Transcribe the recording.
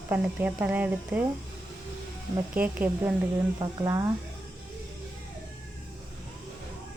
இப்போ அந்த பேப்பரெலாம் எடுத்து நம்ம கேக் எப்படி வந்துருக்குதுன்னு பார்க்கலாம்.